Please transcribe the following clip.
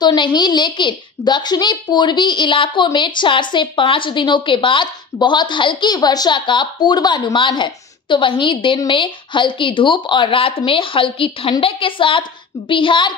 तो नहीं, लेकिन दक्षिणी पूर्वी इलाकों में 4 से 5 दिनों के बाद बहुत हल्की वर्षा का पूर्वानुमान है। तो वहीं दिन में हल्की धूप और रात में हल्की ठंडक के साथ बिहार।